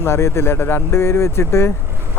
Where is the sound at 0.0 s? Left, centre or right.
Left.